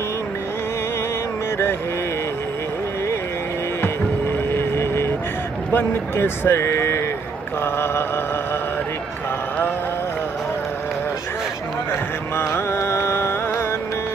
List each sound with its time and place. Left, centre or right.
4.5 s vehicle: left
5.7 s speech: left
7.6 s mantra: left
12.4 s music: left